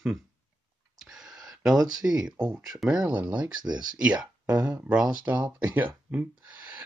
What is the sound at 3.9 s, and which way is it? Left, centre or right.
Speech, centre.